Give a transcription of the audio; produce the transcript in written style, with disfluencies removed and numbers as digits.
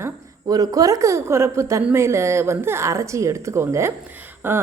ஒரு கொரப்பு தன்மையில் வந்து அரைச்சி எடுத்துக்கோங்க.